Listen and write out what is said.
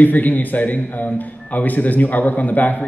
Freaking exciting. Obviously there's new artwork on the back for